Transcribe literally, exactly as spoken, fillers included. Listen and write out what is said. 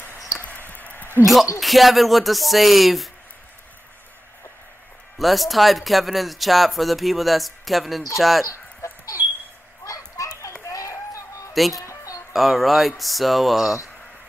Go Kevin with the save. Let's type Kevin in the chat for the people that's Kevin in the chat. Thank. All right, so uh.